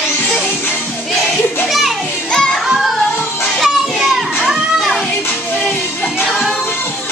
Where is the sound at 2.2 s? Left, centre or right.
Centre.